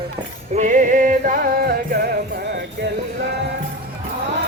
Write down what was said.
ವೇದಾಗಮಕ್ಕೆಲ್ಲ.